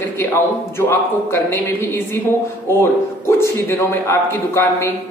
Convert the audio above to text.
के आऊं जो आपको करने में भी इजी हो और कुछ ही दिनों में आपकी दुकान में।